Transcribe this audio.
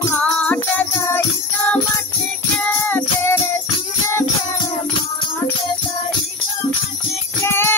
माट दही का मटके, तेरे सिर पे माट दही का मटके।